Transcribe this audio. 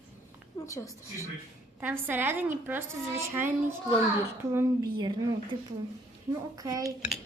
Нічого страшного. Там всередині просто звичайний Пломбір. Пломбір. Ну, типу, ну окей.